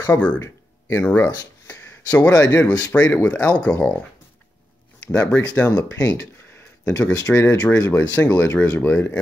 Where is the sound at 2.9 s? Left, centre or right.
Left.